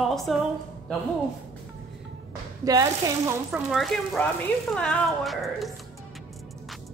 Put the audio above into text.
Also, don't move. Dad came home from work and brought me flowers.